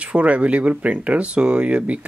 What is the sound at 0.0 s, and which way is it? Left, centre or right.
Speech, right.